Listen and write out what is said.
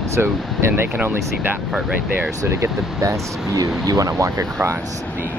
And they can only see that part right there. So to get the best view, you want to walk across the